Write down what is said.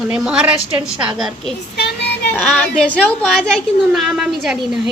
মানে মহারাষ্ট্রের শাক আর কি। দেশেও পাওয়া যায় কিন্তু নাম আমি জানি না।